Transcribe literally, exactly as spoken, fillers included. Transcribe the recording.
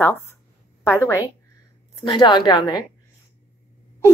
By the way, it's my dog down there.